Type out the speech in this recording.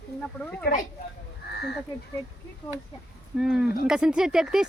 చిన్నప్పుడు చింత చెట్టు ఎక్కి కోసా. ఇంకా చింత చెట్టు ఎక్కితే.